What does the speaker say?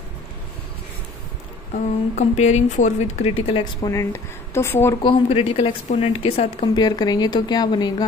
Comparing 4 with critical exponent, तो 4 को हम क्रिटिकल एक्सपोनेंट के साथ कंपेयर करेंगे तो क्या बनेगा?